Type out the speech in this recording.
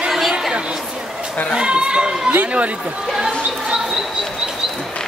Kanî Welîd.